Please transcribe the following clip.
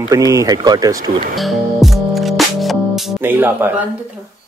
Company headquarters tour नहीं ला पाया। बंद था।